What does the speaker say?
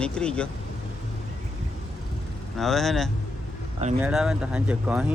નીકળી ગયો. હવે હે ને અને મેળાવે ને તો સાંજે કહી.